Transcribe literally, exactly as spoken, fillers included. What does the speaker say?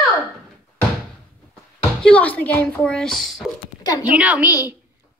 He lost the game for us. You know me.